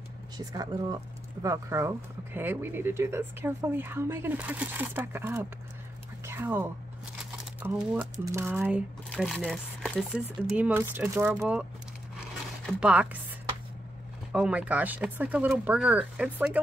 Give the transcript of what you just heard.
She's got little Velcro. Okay, we need to do this carefully. How am I going to package this back up? Raquel. Oh my goodness. This is the most adorable box. Oh my gosh, it's like a little burger. It's like a